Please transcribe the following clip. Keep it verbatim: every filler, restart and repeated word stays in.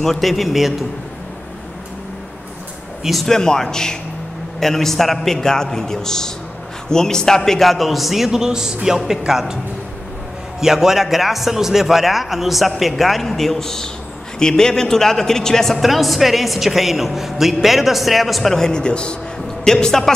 Senhor teve medo. Isto é morte, é não estar apegado em Deus. O homem está apegado aos ídolos e ao pecado. E agora a graça nos levará a nos apegar em Deus. E bem-aventurado aquele que tiver essa transferência de reino, do império das trevas para o reino de Deus. O tempo está passando.